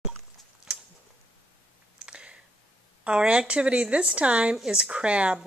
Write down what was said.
Our activity this time is crab